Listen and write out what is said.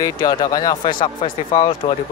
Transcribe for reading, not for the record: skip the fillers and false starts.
Diadakannya Vesak Festival.